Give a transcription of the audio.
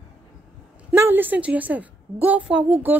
Now listen to yourself. Go for who goes.